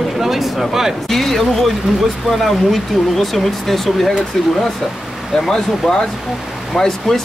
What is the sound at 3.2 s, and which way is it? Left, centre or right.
Speech, centre.